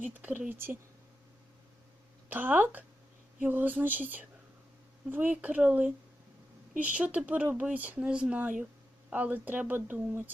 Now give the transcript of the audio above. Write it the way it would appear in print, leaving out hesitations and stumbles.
Відкриті. Так? Його, значить, викрали. І що тепер робить, не знаю. Але треба думати.